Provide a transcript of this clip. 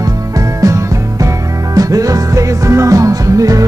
His face belongs to me.